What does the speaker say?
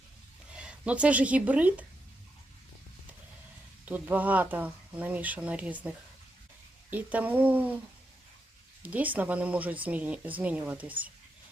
Ну, це ж гібрид. Тут багато намішано різних. І тому дійсно вони можуть змінюватись.